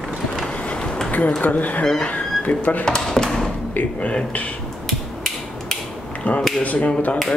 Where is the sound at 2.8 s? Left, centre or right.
Centre.